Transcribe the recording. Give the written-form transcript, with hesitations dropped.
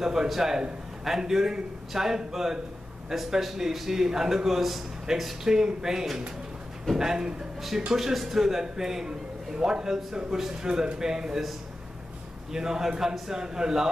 Of her child. And during childbirth especially, she undergoes extreme pain and she pushes through that pain. And what helps her push through that pain is, her concern, her love.